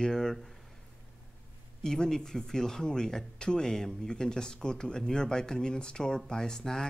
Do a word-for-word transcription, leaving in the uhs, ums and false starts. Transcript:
Even if you feel hungry at two A M, you can just go to a nearby convenience store, buy a snack.